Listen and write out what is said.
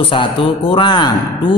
1 kurang.